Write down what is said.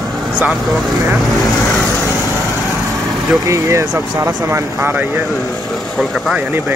शाम के वक्त में है, जो कि ये सब सारा सामान आ रही है कोलकाता यानी।